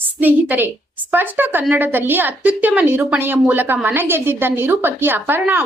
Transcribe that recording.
ಸ್ನೇಹಿತರೆ, ಸ್ಪಷ್ಟ ಕನ್ನಡದಲ್ಲಿ ಅತ್ಯುತ್ತಮ ನಿರೂಪಣೆಯ ಮೂಲಕ ಮನಗೆದ್ದಿದ್ದ ನಿರೂಪಕಿ ಅಪರ್ಣಾ.